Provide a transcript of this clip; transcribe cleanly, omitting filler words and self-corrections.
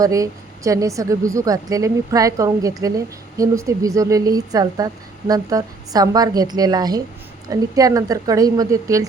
चणे सगळे भिजू घातलेले, मी फ्राय करून घेतलेले, हे नुसते भिजवलेलेही चालतात. नंतर सांबार घेतलेला आहे आणि त्यानंतर कढईमध्ये तेल.